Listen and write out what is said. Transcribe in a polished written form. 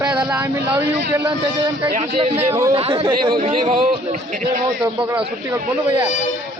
काय झालं, आम्ही लाव येऊ केलं आणि त्याच्या काही दिसलंच नाही. विजय भाऊ, विजय भाऊ. विजय भाऊ त्र्यंबकराव सुट्टी बोलू भैया.